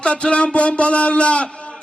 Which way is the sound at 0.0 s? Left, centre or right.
Left.